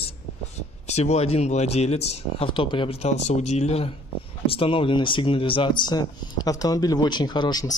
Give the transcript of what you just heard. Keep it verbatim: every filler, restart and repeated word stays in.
Всего один владелец. Авто приобретался у дилера. Установлена сигнализация. Автомобиль в очень хорошем.